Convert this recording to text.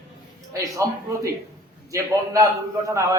এই সম্প্রতি যে বন্যা দুর্ঘটনা।